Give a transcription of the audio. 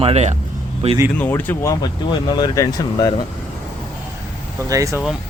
മഴയാണ്. അപ്പോൾ ഇതിരുന്ന് ഓടിച്ചു പോകാൻ പറ്റുമോ എന്നുള്ളൊരു ടെൻഷൻ ഉണ്ടായിരുന്നു. അപ്പം ഗൈസ്, അപ്പം